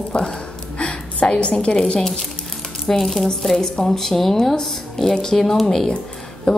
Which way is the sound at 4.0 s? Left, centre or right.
Centre.